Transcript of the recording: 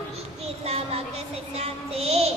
熱熱鬧鬧嘅聖誕節。